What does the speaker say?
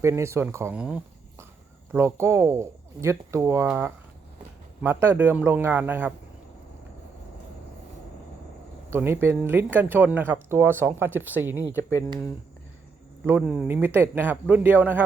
เป็นในส่วนของ โลโก้ยึดตัว มาสเตอร์เดิมโรงงานนะครับ ตัวนี้เป็นลิ้นกันชนนะครับ ตัว 2014 นี่จะเป็น รุ่น limited นะครับ รุ่นเดียวนะครับ